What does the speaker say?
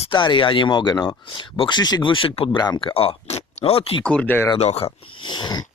Stary, ja nie mogę, no. Bo Krzysiek wyszedł pod bramkę. O, o ty kurde radocha.